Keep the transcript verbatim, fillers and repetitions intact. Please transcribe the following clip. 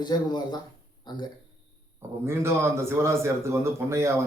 விஜயகுமார் தான் அங்கே. அப்போ மீண்டும் அந்த சிவராசி இடத்துக்கு வந்து பொன்னையா.